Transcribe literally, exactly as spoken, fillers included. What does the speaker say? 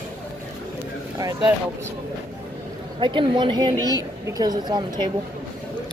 Alright, that helps. I can one hand eat because it's on the table.